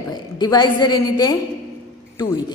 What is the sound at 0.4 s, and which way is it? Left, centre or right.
A woman's voice, centre.